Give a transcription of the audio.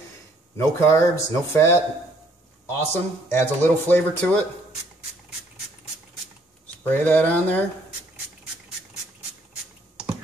No carbs, no fat. Awesome. Adds a little flavor to it. Spray that on there.